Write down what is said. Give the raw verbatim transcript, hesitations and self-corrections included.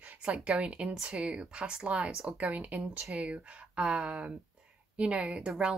It's like going into past lives or going into, um, you know, the realm.